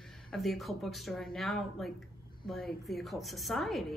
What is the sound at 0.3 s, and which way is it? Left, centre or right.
A woman's voice, centre.